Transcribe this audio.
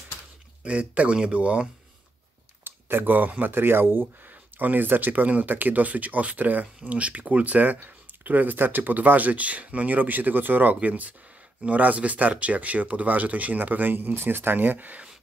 Tego nie było, tego materiału. On jest zaczepiony na takie dosyć ostre szpikulce, które wystarczy podważyć. No nie robi się tego co rok, więc no raz wystarczy, jak się podważy, to się na pewno nic nie stanie.